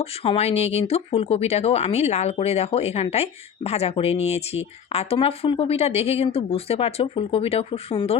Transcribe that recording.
সময় নিয়ে কিন্তু ফুলকপিটাকেও আমি লাল করে দেখো এখানটায় ভাজা করে নিয়েছি। আর তোমরা ফুলকপিটা দেখে কিন্তু বুঝতে পারছো ফুলকপিটাও খুব সুন্দর।